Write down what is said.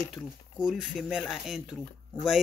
Trou. Coru femelle a un trou. Vous voyez?